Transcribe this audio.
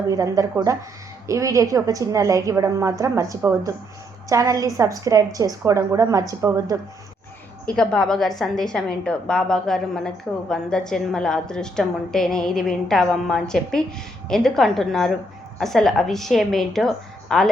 వీరందరూ కూడా ఈ వీడియోకి ఒక చిన్న లైక్ ఇవ్వడం మాత్రం మర్చిపోవద్దు. ఛానల్ని సబ్స్క్రైబ్ చేసుకోవడం కూడా మర్చిపోవద్దు. ఇక బాబాగారి సందేశం ఏంటో, బాబాగారు మనకు 100 జన్మల అదృష్టం ఉంటేనే ఇది వింటావమ్మా అని చెప్పి ఎందుకు అంటున్నారు, అసలు ఆ విషయం ఏంటో.